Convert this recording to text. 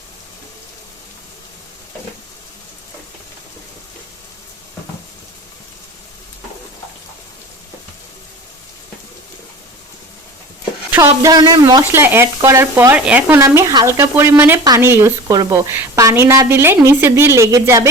সব ধরনের মশলা অ্যাড করার পর এখন আমি হালকা পরিমাণে পানি ইউজ করব। পানি না দিলে নিচে দিয়ে লেগে যাবে।